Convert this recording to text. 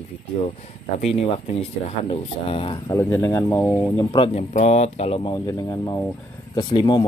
Video. Tapi ini waktunya istirahat, nggak usah. Kalau jenengan mau nyemprot nyemprot, kalau mau jenengan mau ke Selimo.